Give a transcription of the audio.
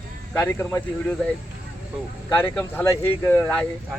कार्यक्रमाचे व्हिडिओज आहेत. हो. कार्यक्रम झाला हे आहे.